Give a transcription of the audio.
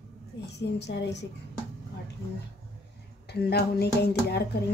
ऐसे हम सारे इसे काट लेंगे। ठंडा होने का इंतज़ार करेंगे।